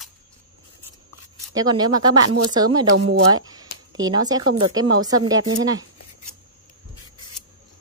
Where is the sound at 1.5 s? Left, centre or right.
Centre.